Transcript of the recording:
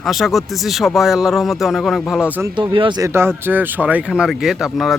আশা করতেছি সবাই আল্লাহর রহমতে অনেক অনেক ভালো আছেন। তো ভিউয়ার্স, এটা হচ্ছে সরাইখানার গেট। আপনারা